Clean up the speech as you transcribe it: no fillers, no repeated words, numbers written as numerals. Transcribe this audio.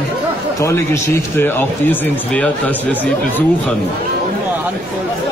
Tolle Geschichte, auch die sind es wert, dass wir sie besuchen.